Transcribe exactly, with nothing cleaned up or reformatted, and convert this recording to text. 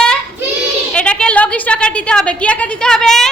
এটাকে লঘিষ্ঠ আকার দিতে হবে। কি আকার দিতে হবে?